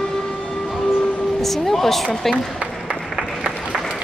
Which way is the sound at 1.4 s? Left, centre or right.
Centre.